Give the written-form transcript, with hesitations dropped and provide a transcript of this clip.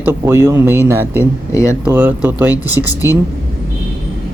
Ito po yung main natin. Ayan, to 2016.